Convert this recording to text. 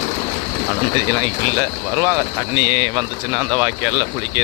அனுமதியெல்லாம் இல்லை. வருவாங்க, தண்ணி வந்துச்சுன்னா அந்த வாய்க்காலில் குளிக்க.